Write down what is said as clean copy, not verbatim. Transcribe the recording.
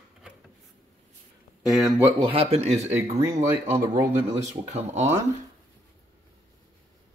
And what will happen is a green light on the Roll Limitless will come on.